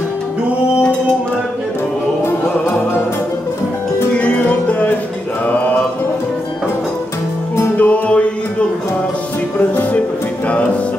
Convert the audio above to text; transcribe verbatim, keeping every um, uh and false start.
De uma canoa que o Tejo virado, doido levasse e para sempre ficasse.